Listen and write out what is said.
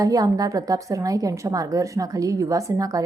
आमदार प्रताप सरनाईक यांच्या मार्गदर्शनाखाली युवासेना.